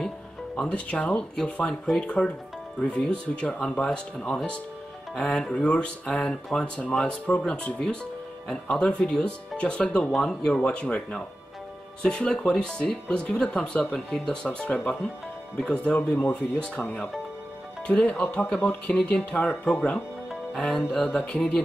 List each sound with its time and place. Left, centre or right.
0.7 s speech: centre